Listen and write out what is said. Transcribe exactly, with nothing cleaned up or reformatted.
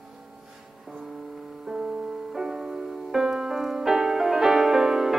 (no speech)